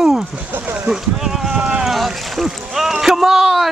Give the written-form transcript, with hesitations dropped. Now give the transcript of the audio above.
Come on!